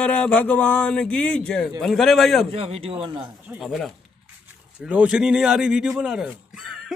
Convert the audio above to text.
भगवान की जय। बंद करे भाई अब वीडियो बनना है। हाँ बना, रोशनी नहीं आ रही, वीडियो बना रहे हो।